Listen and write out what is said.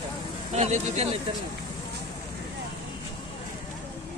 లేదు.